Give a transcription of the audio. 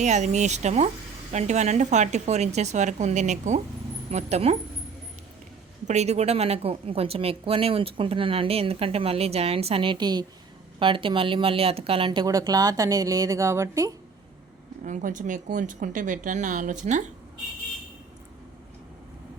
అది మీ ఇష్టము. 21 అంటే 44 ఇంచెస్ వరకు ఉంది నెక్ మొత్తము. ఇప్పుడు ఇది కూడా మనకు కొంచెం ఎక్కువనే ఉంచుకుంటున్నానండి, ఎందుకంటే మళ్ళీ జాయింట్స్ అనేటివి పడితే మళ్ళీ మళ్ళీ అతకాలంటే కూడా క్లాత్ అనేది లేదు కాబట్టి కొంచెం ఎక్కువ ఉంచుకుంటే బెటర్ అన్న ఆలోచన.